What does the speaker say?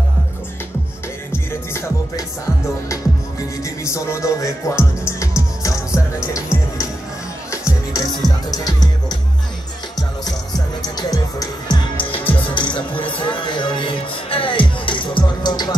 Largo. Ero in giro e ti stavo pensando, quindi dimmi solo dove e quando. No, non serve che mi eviti, se mi pensi tanto che mi evochi. Già lo so, non serve che telefoni, ti ho sentita pure se non ero lì. Ehi, il tuo corpo è un